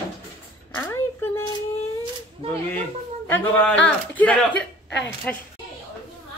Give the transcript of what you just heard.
아, 이쁘네. 동덕이. 여기, 동덕아, 아, 기다려. 기다려. 아, 다시.